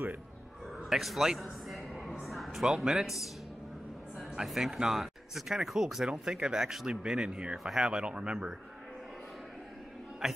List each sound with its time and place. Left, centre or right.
0.8 s a sound: centre
2.6 s speech: centre
4.5 s speech: centre
7.5 s speech: centre
7.8 s speech: centre
10.2 s a man's voice: centre